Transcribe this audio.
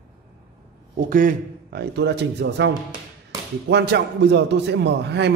Ok, đấy, tôi đã chỉnh sửa xong. Thì quan trọng bây giờ tôi sẽ mở hai.